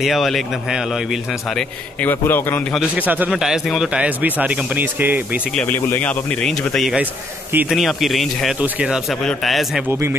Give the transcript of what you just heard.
बढ़िया वाले एकदम है, अलॉय व्हील्स हैं सारे। एक बार पूरा वॉक अराउंड दिखाऊं तो इसके साथ साथ मैं टायर्स दिखाऊं तो टायर्स भी सारी कंपनी इसके बेसिकली अवेलेबल होंगे। आप अपनी रेंज बताइएगा इस कि इतनी आपकी रेंज है तो उसके हिसाब से आपको जो टायर्स हैं वो भी मिल।